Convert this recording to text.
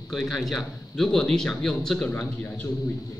各位看一下，如果你想用这个软体来做录影，也